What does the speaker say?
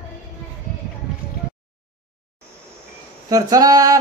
तर चला.